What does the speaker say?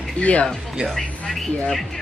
Yeah. Yeah. Yeah.